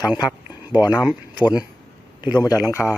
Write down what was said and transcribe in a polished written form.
ถังพักบ่อน้ำฝน ที่ลงมาจากหลังคา